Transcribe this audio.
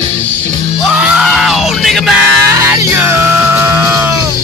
Oh, nigga man, yo!